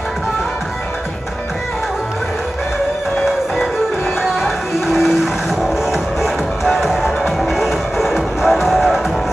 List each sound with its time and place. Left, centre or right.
4.2 s music: centre